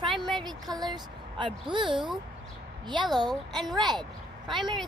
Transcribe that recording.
Primary colors are blue, yellow, and red. Primary